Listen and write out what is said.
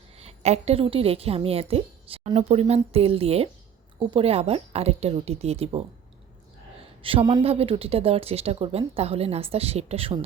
একটা রুটি রেখে আমি এতে সামান্য পরিমাণ তেল দিয়ে উপরে আবার আরেকটা রুটি দিয়ে দিব। সমানভাবে রুটিটা দেওয়ার চেষ্টা করবেন, তাহলে নাস্তার শেপটা সুন্দর।